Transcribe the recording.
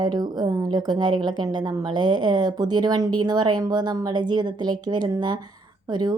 ഒരു ലുക്കും കാര്യങ്ങളൊക്കെ ഉണ്ട്. നമ്മൾ പുതിയൊരു വണ്ടി എന്ന് പറയുമ്പോൾ നമ്മുടെ ജീവിതത്തിലേക്ക് വരുന്ന ഒരു.